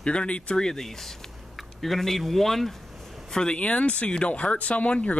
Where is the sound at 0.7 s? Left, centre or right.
Centre.